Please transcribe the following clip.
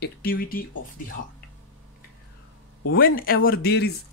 Activity of the heart. Whenever there is